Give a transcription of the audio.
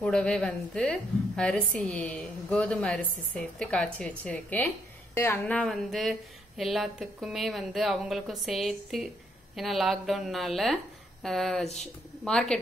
கூடவே வந்து அரிசி, கோதுமை அரிசி சேர்த்து காய்ச்சி வச்சுருக்கேன். அண்ணா வந்து எல்லாத்துக்குமே வந்து அவங்களுக்கும் சேர்த்து, ஏன்னா லாக்டவுன்னால மார்க்கெட்.